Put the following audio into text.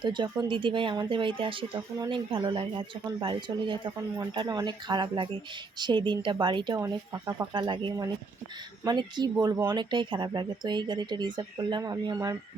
তো যখন দিদিভাই আমাদের বাড়িতে আসে তখন অনেক ভালো লাগে, আর যখন বাড়ি চলে যায় তখন মনটা না অনেক খারাপ লাগে। সেই দিনটা বাড়িটা অনেক ফাঁকা ফাঁকা লাগে, মানে মানে কি বলবো, অনেকটাই খারাপ লাগে। তো এই গাড়িটা রিজার্ভ করলাম আমি আমার।